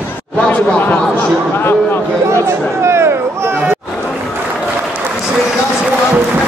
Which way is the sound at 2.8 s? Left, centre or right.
Right.